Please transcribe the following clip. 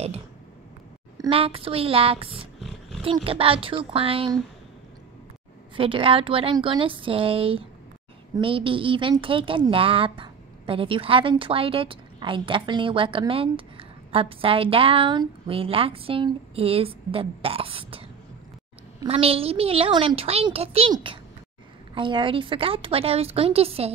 Max, relax. Think about true crime. Figure out what I'm gonna say. Maybe even take a nap. But if you haven't tried it, I definitely recommend Upside Down. Relaxing is the best. Mommy, leave me alone. I'm trying to think. I already forgot what I was going to say.